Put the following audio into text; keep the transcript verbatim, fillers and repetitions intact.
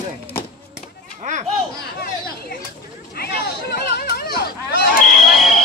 Ah.